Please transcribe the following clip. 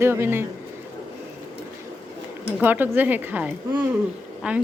অভিনয় ঘটক যে হে খায়। আমি।